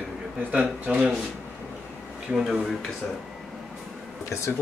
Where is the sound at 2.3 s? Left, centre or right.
Centre.